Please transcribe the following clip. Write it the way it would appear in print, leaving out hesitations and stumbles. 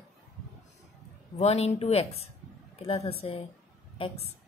One into x કેટલા થશે? X.